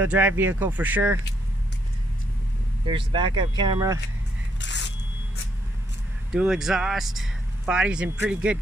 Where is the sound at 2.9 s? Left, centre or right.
Centre.